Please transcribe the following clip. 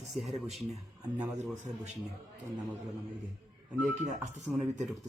চেহারে বসি না, আমি নামাজের অবস্থায় বসি না, তোমার নামাজ নামাজ গায়ে মানে কি আস্তে আস্তে মনের ভিতরে ঢুকতে।